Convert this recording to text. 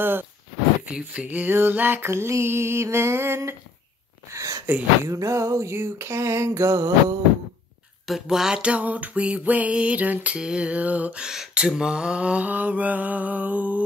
If you feel like leaving, you know you can go. But why don't we wait until tomorrow?